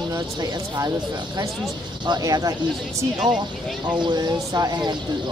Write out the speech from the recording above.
133 før Kristus og er der i 10 år, og så er han død.